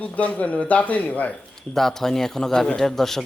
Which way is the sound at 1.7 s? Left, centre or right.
Centre.